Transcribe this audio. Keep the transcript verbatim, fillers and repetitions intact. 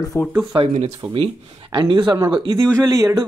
Four to five minutes for me. And ನೀವು solve ಮಾಡ್ಕೋ. ಇದು ಯೂಶ್ವಲಿ ಎರಡು.